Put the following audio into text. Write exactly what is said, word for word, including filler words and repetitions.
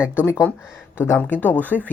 একদমই কম, তো দাম কিন্তু অবশ্যই।